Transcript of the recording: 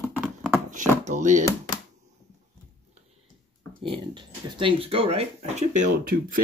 Shut the lid. And if things go right, I should be able to